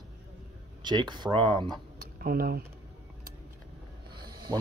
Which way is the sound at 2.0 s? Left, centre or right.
Right.